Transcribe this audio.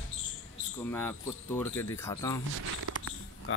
इसको मैं आपको तोड़ के दिखाता हूँ।